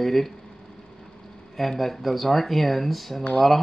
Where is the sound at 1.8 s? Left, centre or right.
Centre.